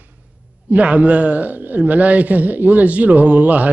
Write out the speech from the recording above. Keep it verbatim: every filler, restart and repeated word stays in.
نعم، الملائكة ينزلهم الله.